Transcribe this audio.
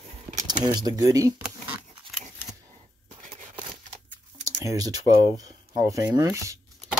Here's the goodie. Here's the 12 Hall of Famers.